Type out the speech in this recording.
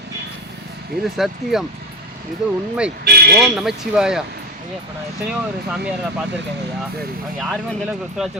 இது சத்தியம், இது உண்மை. ஓம் நமச்சிவாயா. ஐயா, இப்போ நான் எத்தனையோ ஒரு சாமியாரை பார்த்துருக்கேங்க ஐயா. சரி. அவங்க யாருமே இந்த அளவுக்கு ருத்ராட்சம்.